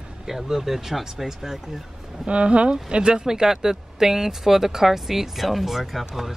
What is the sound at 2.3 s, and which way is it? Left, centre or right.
Speech, right.